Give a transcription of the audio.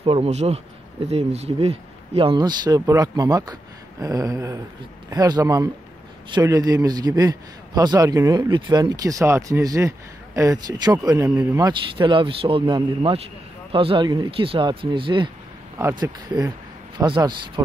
Sporumuzu dediğimiz gibi yalnız bırakmamak. Her zaman söylediğimiz gibi pazar günü lütfen 2 saatinizi, evet çok önemli bir maç, telafisi olmayan bir maç. Pazar günü 2 saatinizi artık Pazarspor.